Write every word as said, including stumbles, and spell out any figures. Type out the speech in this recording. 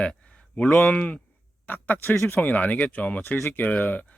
물론 딱딱 칠십 송이는 아니겠죠. 뭐 칠십 개.